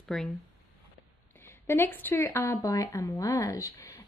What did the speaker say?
Spring. The next two are by Amouage.